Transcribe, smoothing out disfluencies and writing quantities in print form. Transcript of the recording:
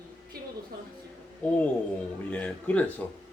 피로도 사라지고. 오, 예. 그래서.